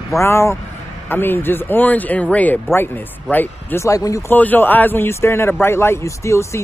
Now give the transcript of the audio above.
Brown, I mean, just orange and red brightness, right? Just like when you close your eyes when you're staring at a bright light, you still see